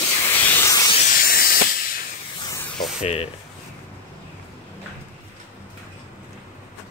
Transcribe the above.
โอเค